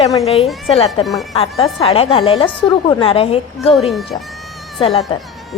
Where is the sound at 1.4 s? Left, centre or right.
Left.